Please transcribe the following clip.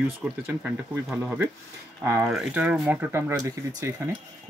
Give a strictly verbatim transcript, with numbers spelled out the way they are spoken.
Use করতে চান, ফ্যানটা খুবই ভালো হবে। আর এটার মোটরটা আমরা দেখিয়ে দিচ্ছি এখানে।